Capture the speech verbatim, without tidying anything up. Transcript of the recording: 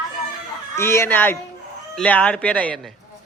ઈ એને આ લે, હાર પહેરાય એને.